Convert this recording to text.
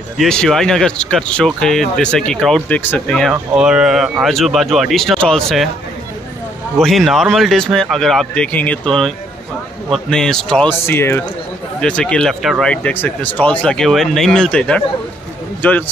ये शिवाजी नगर का चौक है, जैसे कि क्राउड देख सकते हैं और आजू बाजू एडिशनल स्टॉल्स हैं। वही नॉर्मल डेज में अगर आप देखेंगे तो उतने स्टॉल्स ही है, जैसे कि लेफ्ट और राइट देख सकते हैं स्टॉल्स लगे हुए नहीं मिलते इधर। जो।